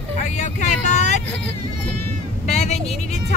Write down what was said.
Are you okay, bud? Bevan, you need to tell